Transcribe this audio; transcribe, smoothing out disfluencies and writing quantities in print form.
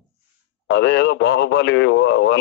అదే ఏదో బాహుబలి 1.